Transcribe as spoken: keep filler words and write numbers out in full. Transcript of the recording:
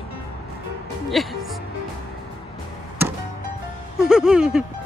Yes.